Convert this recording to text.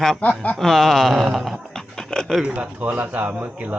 ครับ ก็ทัวร์ละสามเมื่อกี้